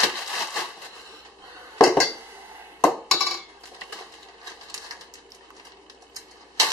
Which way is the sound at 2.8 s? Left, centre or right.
Centre.